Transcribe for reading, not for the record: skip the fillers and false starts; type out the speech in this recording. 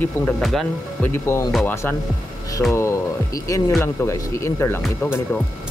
Pong dagdagan, pwede pong bawasan. So, i-in nyo lang to guys, i-enter lang. Ito, ganito.